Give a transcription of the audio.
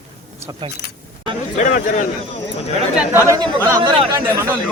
Sir, thank you.